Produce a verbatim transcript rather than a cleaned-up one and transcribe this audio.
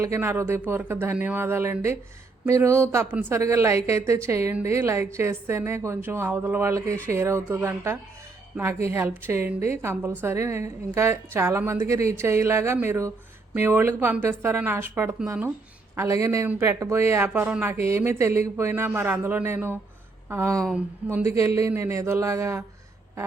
నా హృదయపూర్వక ధన్యవాదాలండి. మీరు తప్పనిసరిగా లైక్ అయితే చేయండి. లైక్ చేస్తేనే కొంచెం అవతల వాళ్ళకి షేర్ అవుతుందంట. నాకు హెల్ప్ చేయండి కంపల్సరీ. ఇంకా చాలామందికి రీచ్ అయ్యేలాగా మీరు మీ వాళ్ళకి పంపిస్తారని ఆశపడుతున్నాను. అలాగే నేను పెట్టబోయే వ్యాపారం నాకు ఏమీ తెలియకపోయినా మరి అందులో నేను ముందుకెళ్ళి నేను ఏదోలాగా.